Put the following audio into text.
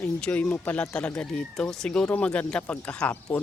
Enjoy mo pala talaga dito. Siguro maganda pagkahapon.